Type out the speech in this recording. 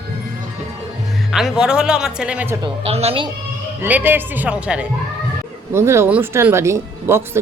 আমি বড় হলেও আমার ছেলে মেয়ে ছোটো, কারণ আমি লেটে এসেছি সংসারে। বন্ধুরা, অনুষ্ঠান বাড়ি বক্স।